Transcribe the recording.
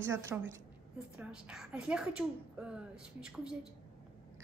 Нельзя трогать. Не страшно. А если я хочу свечку взять?